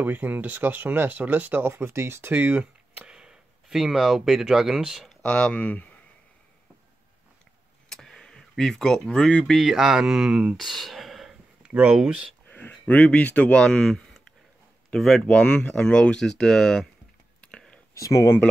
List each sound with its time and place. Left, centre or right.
0.0 s speech: right
2.3 s speech: right
3.1 s speech: centre
5.2 s speech: centre
7.9 s a sound: centre
9.5 s speech: centre
10.6 s a sound: centre
11.6 s speech: centre
12.4 s speech: left
13.6 s speech: centre
17.4 s whispering: centre
17.9 s speech: left